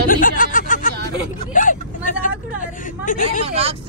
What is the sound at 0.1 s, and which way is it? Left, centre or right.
Snicker, left.